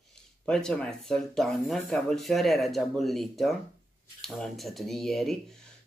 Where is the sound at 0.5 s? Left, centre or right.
Centre.